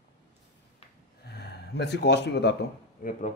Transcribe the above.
मैं इसकी कॉस्ट भी बताता हूँ।